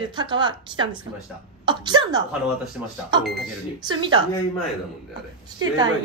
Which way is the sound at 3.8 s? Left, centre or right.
Centre.